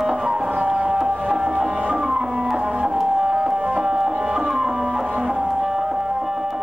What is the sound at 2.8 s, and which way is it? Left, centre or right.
Music, centre.